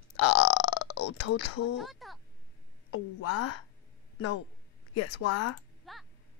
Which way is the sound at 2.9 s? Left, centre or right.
Left.